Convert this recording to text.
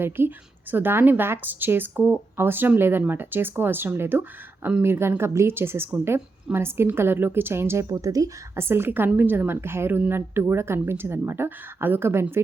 So దాన్ని wax చేసుకో అవసరం లేదనమాట, చేసుకో అవసరం లేదు. మీరు కనుక బ్లీచ్ చేసేసుకుంటే మన స్కిన్ కలర్లోకి చేంజ్ అయిపోతుంది, అసలుకి కనిపించదు, మనకి హెయిర్ ఉన్నట్టు కూడా కనిపించదు అనమాట. అదొక బెనిఫిట్.